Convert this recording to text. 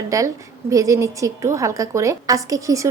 ডাল ভেজে নিচ্ছি একটু হালকা করে। আজকে খিচুড়ি।